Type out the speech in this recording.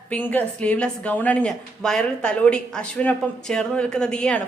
Pink sleeveless gown അണിഞ്ഞ് വയറിൽ തലോടി അശ്വിനൊപ്പം ചേർന്ന് നിൽക്കുന്ന ദിയയാണ്.